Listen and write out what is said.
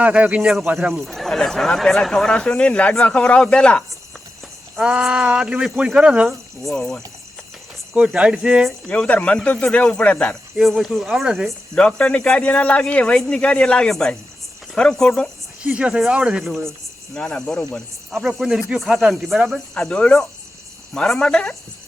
કયો કિન્યા પાથરામું. એટલે સણા પેલા ખવડાવશો નહીં ને, લાડવા ખવડાવો પેલા. આ આટલી બધી પૂન કરો છો. ઓ. કોઈ ઢાઢ છે? એવું તાર મન તો રહેવું પડે તાર. એવું બધું આવડે છે. ડોક્ટરની કાર્ય ના લાગે, એ વૈદ્યની કાર્ય લાગે ભાઈ. ખરું ખોટું? શીશો છે, આવડે છે એટલું બધું. ના ના, બરોબર. આપણે કોઈને રૂપિયો ખાતા નથી, બરાબર? આ દોયડો મારા માટે?